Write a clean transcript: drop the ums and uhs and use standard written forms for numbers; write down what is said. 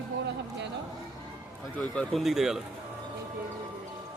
ওরা সব গেল। হয়তো ওই পার কোন দিক দিয়ে গেল?